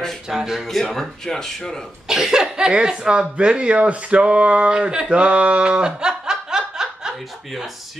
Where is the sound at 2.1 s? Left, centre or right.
Centre.